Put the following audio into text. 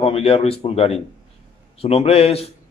Familia Ruiz Pulgarín. Su nombre es